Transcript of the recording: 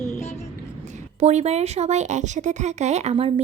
পরিবারের সবাই একসাথে থাকায় আমার।